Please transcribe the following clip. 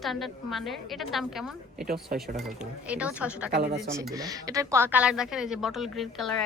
Standard মানের। এটার দাম কেমন? এটাও 600 টাকা করে। এটাও 600 টাকা দিয়ে কালার আছে দিচ্ছি। অনেকগুলো। এটার কালার দেখেন, এই যে bottle green colour.